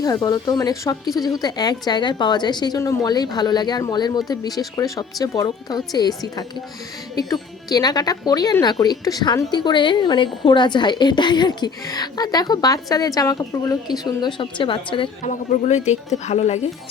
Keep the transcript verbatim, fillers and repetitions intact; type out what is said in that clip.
হয় বলো তো, মানে সব কিছু যেহেতু এক জায়গায় পাওয়া যায় সেই জন্য মলেই ভালো লাগে। আর মলের মধ্যে বিশেষ করে সবচেয়ে বড় কথা হচ্ছে এসি থাকে। একটু কেনাকাটা করি আর না করি, একটু শান্তি করে মানে ঘোরা যায়, এটাই আর কি। আর দেখো বাচ্চাদের জামা কাপড়গুলো কী সুন্দর, সবচেয়ে বাচ্চাদের জামা কাপড়গুলোই দেখতে ভালো লাগে।